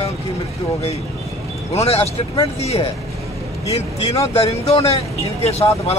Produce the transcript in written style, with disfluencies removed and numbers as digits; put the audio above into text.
उनकी मृत्यु हो गई। उन्होंने स्टेटमेंट दी है कि इन तीनों दरिंदों ने इनके साथ।